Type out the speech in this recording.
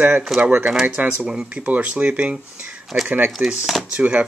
Because I work at nighttime, so when people are sleeping, I connect these two